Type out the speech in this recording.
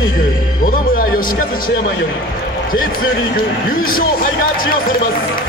リーグ野々村芳和チェアマンより J2 リーグ優勝杯が授与されます。